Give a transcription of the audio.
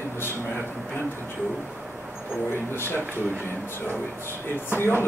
In the Samaritan Pentateuch or in the Septuagint. So it's theology.